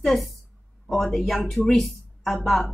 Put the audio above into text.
or the young tourists about